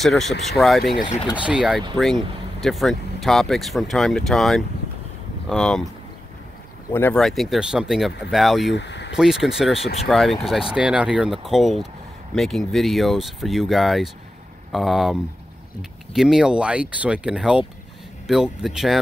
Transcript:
Consider subscribing. As you can see, I bring different topics from time to time. Whenever I think there's something of value, please consider subscribing, because I stand out here in the cold making videos for you guys. Give me a like so I can help build the channel.